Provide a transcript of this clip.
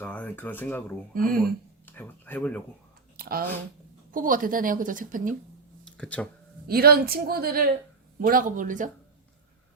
하는 그런 생각으로 한번 해보려고. 아우, 포부가 대단해요, 그죠, 재판님? 그쵸. 이런 친구들을 뭐라고 부르죠?